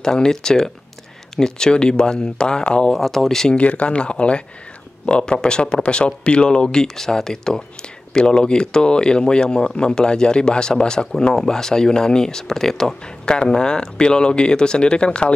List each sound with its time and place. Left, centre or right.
0.0 s speech: centre
2.9 s speech: centre
3.5 s speech: left